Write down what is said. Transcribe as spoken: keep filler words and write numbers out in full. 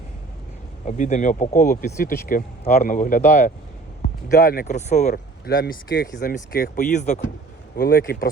Обійдемо його по колу, підсвіточки, гарно виглядає. Ідеальний кросовер для міських і заміських поїздок. Великий.